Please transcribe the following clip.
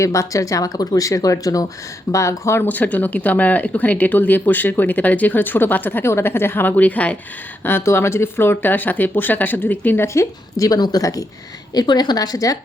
বাচ্চার জামা কাপড় পরিষ্কার করার জন্য বা ঘর মোছার জন্য কিন্তু আমরা একটুখানি ডেটল দিয়ে পরিষ্কার করে নিতে পারি। যে ঘরে ছোটো বাচ্চা থাকে ওরা দেখা যায় হামাগুড়ি খায়, তো আমরা যদি ফ্লোরটার সাথে পোশাক আশাক যদি ক্লিন রাখি, জীবাণুমুক্ত থাকি। এরপর এখন আসা যাক।